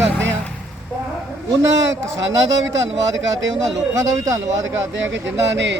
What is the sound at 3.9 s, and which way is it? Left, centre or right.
Speech, right.